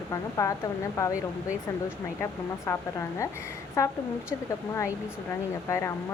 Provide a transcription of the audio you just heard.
இருப்பாங்க. பார்த்த உடனே பாவை ரொம்பவே சந்தோஷமாயிட்டு அப்புறமா சாப்பிட்றாங்க. சாப்பிட்டு முடிச்சதுக்கப்புறமா ஐபி சொல்கிறாங்க, இங்கே பாரு அம்மா.